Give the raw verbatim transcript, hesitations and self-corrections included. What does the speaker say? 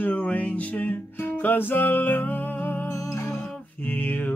Arrange it, 'cause I love you.